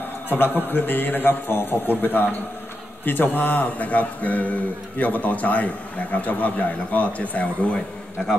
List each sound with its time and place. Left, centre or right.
0.7 s speech: left